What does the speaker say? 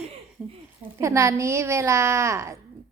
ขณะนี้เวลา